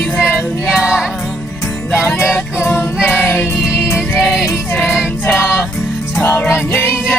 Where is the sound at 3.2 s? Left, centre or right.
Left.